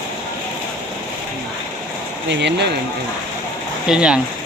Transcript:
นี่เห็นด้วย เห็นหยัง